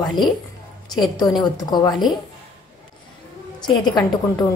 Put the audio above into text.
చేత్తోనే ఒత్తుకోవాలి. చేతికి అంటుకుంటూ.